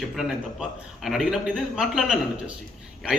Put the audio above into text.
చెప్పినాను నేను తప్ప ఆయన అడిగినప్పుడు ఇదే మాట్లాడినాను నన్ను వచ్చేసి.